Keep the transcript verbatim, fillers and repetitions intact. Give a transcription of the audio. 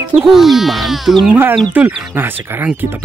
Wuhui, mantul mantul. Nah, sekarang kita